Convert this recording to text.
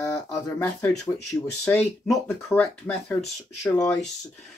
Other methods which you will see, not the correct methods, shall I